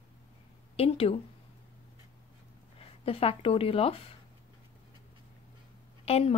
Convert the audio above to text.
into the factorial of n